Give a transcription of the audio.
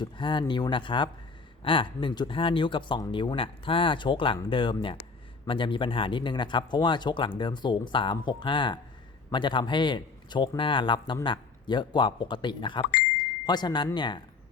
1.5 นิ้วนะครับ อ่ะ 1.5 นิ้วกับ 2 นิ้วเนี่ยถ้าโช้คหลังเดิมเนี่ย มันจะมีปัญหานิดนึงนะครับ เพราะว่าโช้คหลังเดิมสูง 365 มันจะทำให้โช้คหน้ารับน้ำหนักเยอะกว่าปกตินะครับ เพราะฉะนั้นเนี่ย